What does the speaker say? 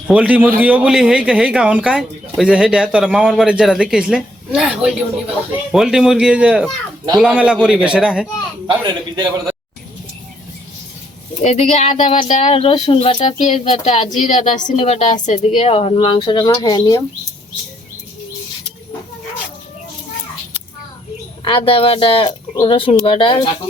Poultry মুরগিও বলি হেই হেই গাহন কায় ওই যে হেইটা তোর মামার বাড়ির যেটা দেখিসলে। না, পোলট্রি মুরগি এই যে খোলামেলা পরিবেশে রাখে। এদিকে আদা বাটা, রসুন বাটা, পেঁয়াজ বাটা, জিরা, দারচিনি বাটা আছে। এদিকে এখন মাংসটা মাখায় নিয়ম। আদা বাটা, রসুন বাটা।